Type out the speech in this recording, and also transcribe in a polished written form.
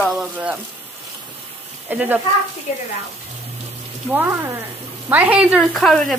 All over them. And then I have to get it out. Why? My hands are covered in.